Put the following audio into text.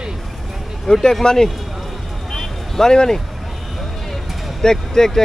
You take money. Money, money. Take, take, take.